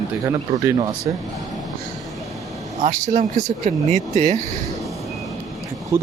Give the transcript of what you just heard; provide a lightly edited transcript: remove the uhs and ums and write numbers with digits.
এখানে প্রোটিনও আছে। আসছিলাম কিছু একটা নিতে, ক্ষুধা।